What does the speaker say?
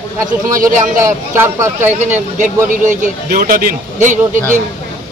এত সময় ধরে আমরা 4-5টা এখানে ডেড বডি রয়েছে। দেহটা দিন। এই রোডে দিন।